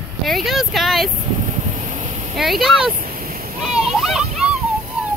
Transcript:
There he goes, guys. There he goes.